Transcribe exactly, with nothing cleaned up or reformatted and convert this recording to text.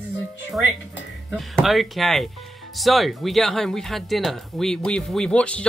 This is a trick. Okay, so we get home, we've had dinner, we, we've, we've watched.